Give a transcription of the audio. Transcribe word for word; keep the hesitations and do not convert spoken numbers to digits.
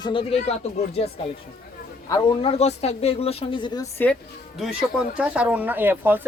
সন্ধ্যা থেকে এত gorgeous collection. আর ওড়নার গজ থাকবে এগুলোর সঙ্গে, যেটা সেট দুইশো পঞ্চাশ, আর ওড়না ফলস।